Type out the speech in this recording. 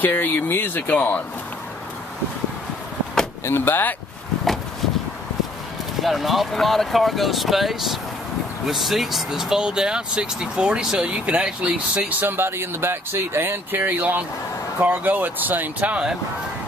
Carry your music on. In the back, got an awful lot of cargo space with seats that fold down 60-40, so you can actually seat somebody in the back seat and carry long cargo at the same time.